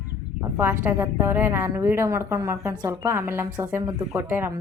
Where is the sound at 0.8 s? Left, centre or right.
Right.